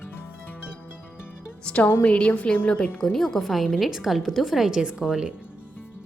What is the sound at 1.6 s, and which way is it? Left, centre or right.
A woman's voice, left.